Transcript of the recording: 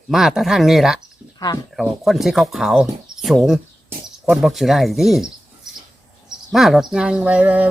มาแตะทางนี้ละ ค่ะ เขาบอกคนสีขาวๆสูง คนบอกขี้ไล่ดี มารถงานไว้